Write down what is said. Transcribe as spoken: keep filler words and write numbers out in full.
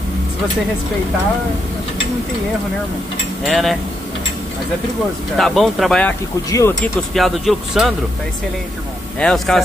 Se você respeitar, acho que não tem erro, né, irmão? É, né? Mas é perigoso, cara. Tá bom trabalhar aqui com o Dilo, aqui com os piados do Dilo, com o Sandro? Tá excelente, irmão. É, os caras.